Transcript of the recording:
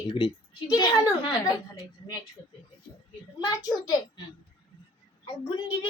इकडे. ती घालू. हा, ते घालायचं, मॅच होते त्याच्यावर. मॅच होते. हा. आणि गुंडी.